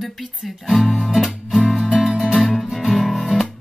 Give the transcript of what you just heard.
De pizze.